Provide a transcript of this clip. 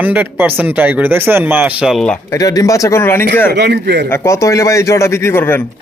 100% try করি, দেখছেন মাশাআল্লাহ। এটা ডিম বাচ্চা কোন running pair? Running pair. কত হইলে ভাই এই জোড়াটা বিক্রি করবেন?